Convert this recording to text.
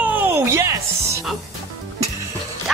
Oh, yes!